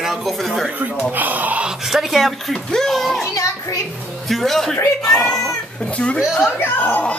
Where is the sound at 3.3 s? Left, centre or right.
Left.